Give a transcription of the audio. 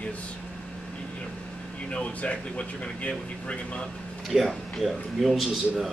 Is, you know exactly what you're going to get when you bring him up? Yeah. Mules is enough.